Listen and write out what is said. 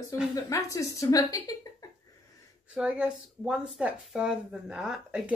That's all that matters to me. So I guess one step further than that, again,